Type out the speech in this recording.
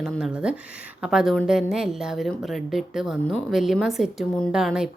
എന്നുള്ളത്. അപ്പോൾ അതുകൊണ്ട് തന്നെ എല്ലാവരും റെഡ് ഇട്ട് വന്നു. വല്യമ്മ സെറ്റ് മുണ്ടാണ്.